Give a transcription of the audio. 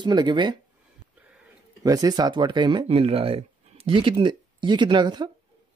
इसमें लगे हुए हैं। वैसे 7 वाट का हमें मिल रहा है। ये कितना का था?